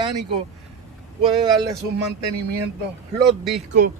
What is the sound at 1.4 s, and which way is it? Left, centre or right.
Speech, centre.